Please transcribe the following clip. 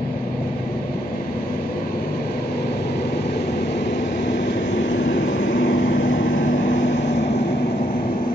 (no speech)